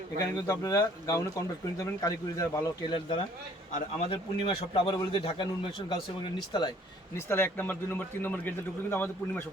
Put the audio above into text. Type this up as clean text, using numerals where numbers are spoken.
এখানে কিন্তু আপনারা গাউনে কনভার্ট করে নিতে পারবেন কারিগরি দ্বারা, ভালো টেলার দ্বারা। আর আমাদের পূর্ণিমা শপটা আবার বলে দিই, ঢাকা নূর ম্যানশন গাউসিয়া নিচতলায় 1 নম্বর, 2 নম্বর, 3 নম্বর গেটে ঢুকলে কিন্তু আমাদের পূর্ণিমা শপ।